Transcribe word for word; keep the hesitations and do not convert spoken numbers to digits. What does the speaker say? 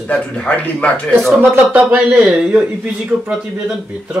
That would hardly matter. यसको मतलब तपाईँले यो इपिजीको प्रतिवेदनभित्र।